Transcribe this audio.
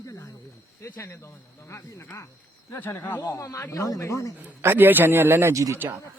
အဲ့ဒီချန်နေလက်နက်ကြီးတွေကြာတာ။